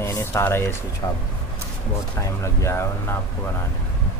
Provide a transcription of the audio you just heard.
नहीं सारा ये स्विच आप बहुत टाइम लग जाएगा वरना आपको बनाने में।